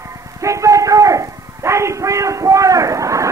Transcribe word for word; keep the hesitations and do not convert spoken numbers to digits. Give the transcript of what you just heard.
Chick Baker, ninety-three and a quarter.